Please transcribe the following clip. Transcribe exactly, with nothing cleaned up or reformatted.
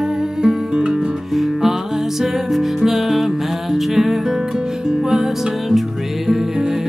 All as if the magic wasn't real.